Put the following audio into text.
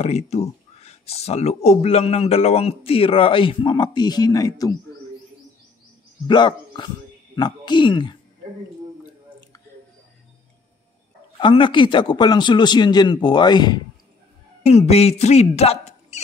Rito. Sa loob lang ng dalawang tira ay mamatihin na itong black na king. Ang nakita ko palang solusyon dyan po ay king B3.